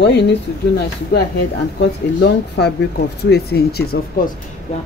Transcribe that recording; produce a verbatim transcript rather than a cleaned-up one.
What you need to do now is to go ahead and cut a long fabric of two hundred eighty inches. Of course, you are